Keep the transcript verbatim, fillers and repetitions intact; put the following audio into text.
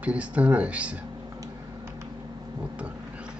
Перестараешься. Вот так.